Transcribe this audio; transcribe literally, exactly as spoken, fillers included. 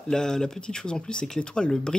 La, la petite chose en plus, c'est que l'étoile brille.